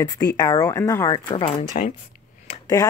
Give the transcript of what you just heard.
It's the arrow and the heart for Valentine's. They had